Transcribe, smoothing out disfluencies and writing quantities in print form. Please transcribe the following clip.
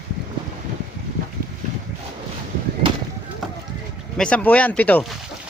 May 10 yan, 7.